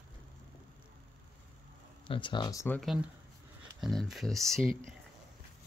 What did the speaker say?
That's how it's looking. And then for the seat,